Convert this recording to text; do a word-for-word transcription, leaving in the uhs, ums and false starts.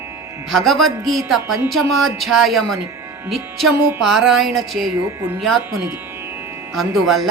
భగవద్గీత పంచమాధ్యాయమని నిత్యము పారాయణ చేయు పుణ్యాత్మునిది. అందువల్ల.